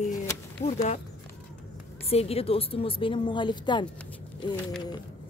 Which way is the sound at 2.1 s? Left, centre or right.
Left.